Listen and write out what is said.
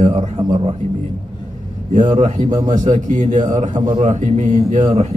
Ya Arhamar Rahimin, Ya Rahim Masakin, Ya Arhamar Rahimin, Ya Rahim.